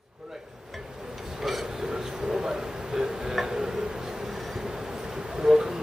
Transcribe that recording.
Correct. Correct. It's but the broken.